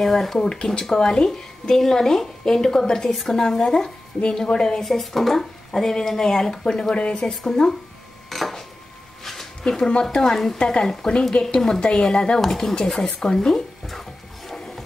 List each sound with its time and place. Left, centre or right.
0.0 s a woman's voice: centre
0.4 s a woman's voice: centre
4.8 s a woman's voice: centre
8.3 s a sound: centre
9.6 s speech: centre
10.3 s a woman's voice: centre
10.6 s a woman's voice: centre